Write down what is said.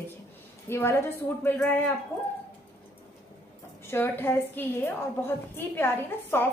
देखिए ये वाला जो सूट मिल रहा है आपको, शर्ट है इसकी ये, और बहुत ही प्यारी ना सॉफ्ट।